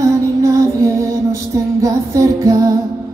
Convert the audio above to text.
Ni nadie nos tenga cerca.